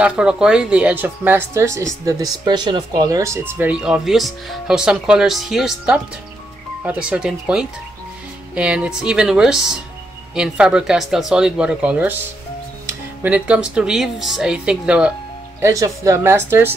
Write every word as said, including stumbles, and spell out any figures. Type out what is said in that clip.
Sakura Koi, the Edge of Masters is the dispersion of colors. It's very obvious how some colors here stopped at a certain point, and it's even worse in Faber-Castell solid watercolors. When it comes to Reeves, I think the Edge of the Masters.